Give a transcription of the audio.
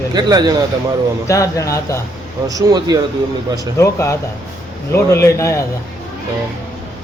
કેટલા જણા હતા મારવામાં? ચાર જણા હતા. શું હથિયાર હતું એમની પાસે? ધોકા હતા, લોડો લઈને આવ્યા હતા. હા.